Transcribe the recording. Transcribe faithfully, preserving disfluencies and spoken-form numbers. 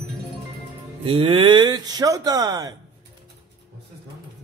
It's showtime!